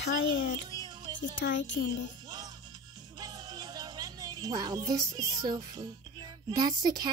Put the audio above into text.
Tired. She's tired, Candace. Wow, this is so fun. That's the cat.